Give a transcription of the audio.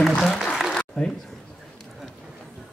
है।